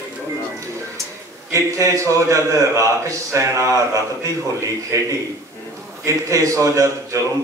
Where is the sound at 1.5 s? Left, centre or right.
Right.